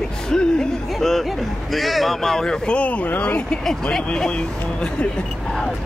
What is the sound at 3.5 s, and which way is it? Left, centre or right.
Speech, centre.